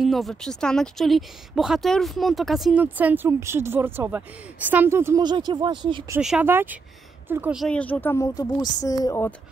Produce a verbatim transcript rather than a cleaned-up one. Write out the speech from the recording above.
Nowy przystanek, czyli Bohaterów Monte Cassino Centrum Przydworcowe. Stamtąd możecie właśnie się przesiadać, tylko że jeżdżą tam autobusy od